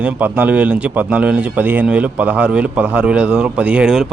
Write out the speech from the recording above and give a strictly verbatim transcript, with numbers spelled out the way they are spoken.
పద్నాలుగు వేల నుంచి పద్నాలుగు వేల నుంచి పదిహేను వేలు, పదహారు వేలు, పదహారు వేల ఐదు వందలు, పదిహేడు వేలు.